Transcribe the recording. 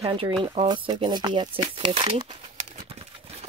Tangerine also going to be at $6.50.